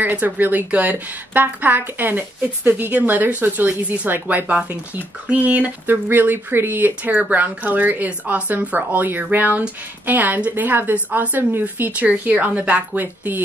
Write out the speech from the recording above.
It's a really good backpack, and it's the vegan leather, so it's really easy to like wipe off and keep clean. The really pretty Terra Brown color is awesome for all year round, and they have this awesome new feature here on the back with the